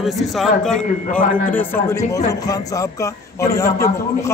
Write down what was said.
ओवैसी साहब का और रुकन असम्बली मौज़म खान साहब का और यहाँ के।